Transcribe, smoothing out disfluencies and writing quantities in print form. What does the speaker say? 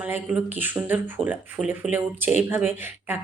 মালাইগুলো কী সুন্দর ফুলে ফুলে উঠছে। এইভাবে।